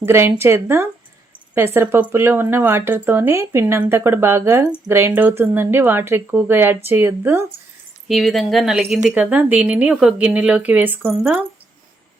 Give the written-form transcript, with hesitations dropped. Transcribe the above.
Grind చేద్దాం. పెసరపప్పులో ఉన్న వాటర్తోనే పిండి అంతా కూడా బాగా గ్రైండ్ అవుతుందండి. వాటర్ ఎక్కువగా యాడ్ చేయొద్దు. ఈ విధంగా నలిగింది కదా, దీనిని ఒక గిన్నెలోకి వేసుకుందాం.